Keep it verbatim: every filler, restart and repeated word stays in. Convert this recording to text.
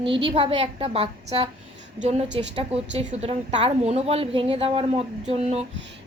নিডিভাবে একটা বাচ্চা জন্য চেষ্টা করছে, সুতরাং তার মনোবল ভেঙে দেওয়ার জন্য।